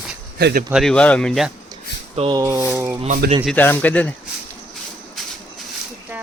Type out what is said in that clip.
એટલે ફરી વાળવા માંડ્યા. તો માં બધાને સીતારામ કહી દે ને.